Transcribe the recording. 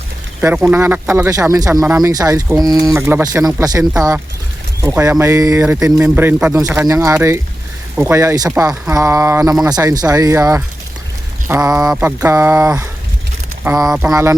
Pero kung nanganak talaga siya, minsan maraming signs kung naglabas siya ng placenta o kaya may retained membrane pa doon sa kanyang ari o kaya isa pa ng mga signs ay pagka pangalan.